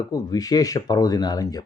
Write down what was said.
విశేష పర్వదినాలని చెప్పాలి.